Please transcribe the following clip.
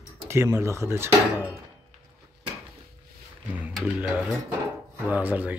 Temirni hidi chiqadi. Gullari lazerda.